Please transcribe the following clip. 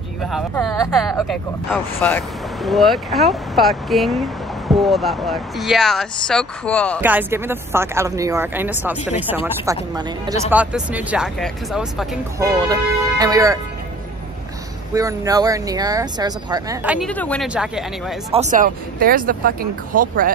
Do you have? Okay, cool. Oh, fuck. Look how fucking cool that looks. Yeah, so cool. Guys, get me the fuck out of New York. I need to stop spending so much fucking money. I just bought this new jacket because I was fucking cold and we were nowhere near Sarah's apartment. I needed a winter jacket anyways. Also, there's the fucking culprit.